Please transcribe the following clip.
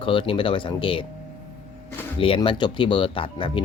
เคิร์ดนี่ไม่ต้องไปสังเกต เหรียญมันจบที่เบอร์ตัดนะพี่